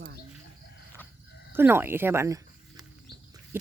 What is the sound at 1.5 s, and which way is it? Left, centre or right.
Speech, centre.